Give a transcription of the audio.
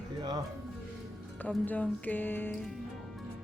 야. 검정깨.